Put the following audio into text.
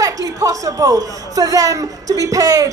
Perfectly possible for them to be paid.